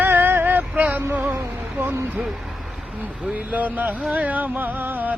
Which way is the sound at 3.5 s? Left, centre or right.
Right.